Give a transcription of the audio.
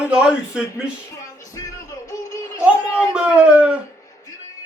Daha yüksekmiş. Aman be!